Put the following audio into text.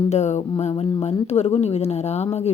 ಒಂದು ಮಂತ್ವರೆಗೂ ನೀವು ಇದನ್ನು ಆರಾಮಾಗಿ.